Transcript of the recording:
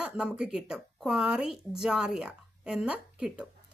നമുക്ക് കിട്ടും. ക്വാറി ജാറിയ എന്ന് കിട്ടും.